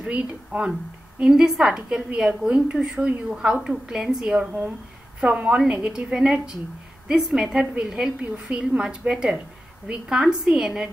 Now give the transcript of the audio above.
Read on. In this article, we are going to show you how to cleanse your home from all negative energy. This method will help you feel much better. We can't see energy.